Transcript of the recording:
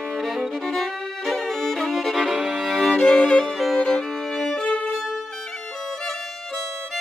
(no speech)